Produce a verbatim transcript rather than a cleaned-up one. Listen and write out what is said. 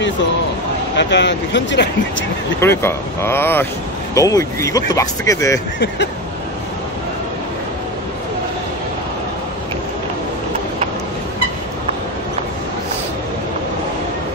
그래서 약간 그 현질하는 느낌. 그러니까 아 너무 이것도 막 쓰게 돼.